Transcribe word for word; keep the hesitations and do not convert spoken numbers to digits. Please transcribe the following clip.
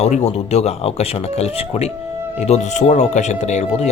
ಅವರಿಗೂ ಒಂದು ಉದ್ಯೋಗ ಅವಕಾಶವನ್ನು ಕಲ್ಪಿಸಿಕೊಡಿ. ಇದೊಂದು ಸುವರ್ಣ ಅವಕಾಶ ಅಂತಲೇ ಹೇಳ್ಬೋದು.